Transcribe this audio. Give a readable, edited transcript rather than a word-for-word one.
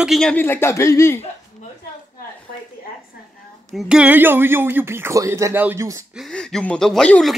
Looking at me like that, baby? Motel's got quite the accent now. Girl, yo, you be quiet and now you mother. Why you looking?